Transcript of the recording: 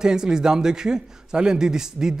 წლის დამდეგში ძალიან დიდ.